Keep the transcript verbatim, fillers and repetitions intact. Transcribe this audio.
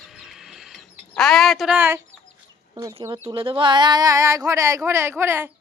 আয় আয় তোরা আয়, ওদেরকে এবার তুলে দেবো। আয় আয় আয় আয়, ঘরে আয়, ঘরে আয়, ঘরে আয়।